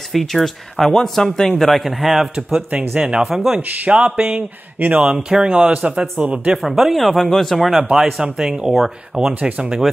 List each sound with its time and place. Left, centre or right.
0.1 s speech: centre
3.0 s speech: centre
3.3 s speech: centre
3.8 s speech: right
4.4 s speech: right
4.9 s speech: right
6.1 s speech: right
6.6 s speech: centre
9.3 s speech: right